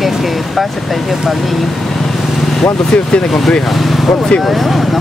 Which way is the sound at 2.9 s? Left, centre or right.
Left.